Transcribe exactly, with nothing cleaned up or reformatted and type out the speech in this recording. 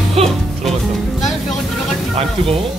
들어간다. 나는 저거 들어갈 수 있어. 안 뜨거워?